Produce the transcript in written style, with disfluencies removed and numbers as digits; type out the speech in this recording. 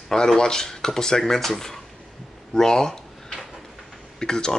I had to watch a couple segments of Raw because it's on.